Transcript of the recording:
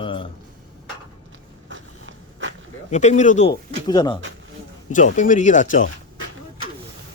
이거 백미러도 이쁘잖아. 그죠? 백미러 이게 낫죠?